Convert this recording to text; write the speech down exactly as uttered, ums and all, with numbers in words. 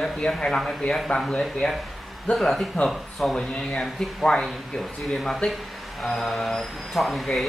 ép pê ét, hai mươi lăm ép pê ét, ba mươi ép pê ét, rất là thích hợp so với những anh em thích quay những kiểu cinematic, uh, chọn những cái.